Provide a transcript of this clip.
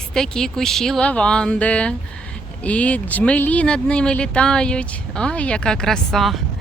Ось такі кущі лаванди. І джмелі над ними літають. Ай, яка краса!